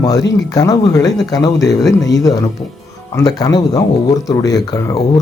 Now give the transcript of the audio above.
மாதிரி இங்கே கனவுகளை இந்த கனவு தேவதை நெய்து அனுப்பும். அந்த கனவு தான் ஒவ்வொருத்தருடைய.